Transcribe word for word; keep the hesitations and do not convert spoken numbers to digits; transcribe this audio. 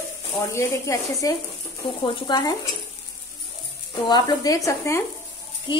और ये देखिए अच्छे से कुक हो चुका है। तो आप लोग देख सकते हैं कि।